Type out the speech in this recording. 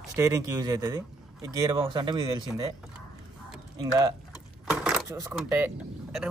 స్టీరింగ్కి use అవుతుంది. ఈ gear box అంటే మీకు తెలిసిందే. ఇంకా చూసుకుంటే.